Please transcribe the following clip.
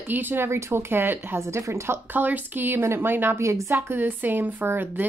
Each and every toolkit has a different color scheme, and it might not be exactly the same for this